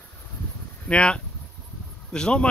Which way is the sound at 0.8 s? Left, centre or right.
Centre.